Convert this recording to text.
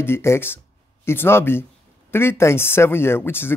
Dx, it will now be 3 times 7 here, which is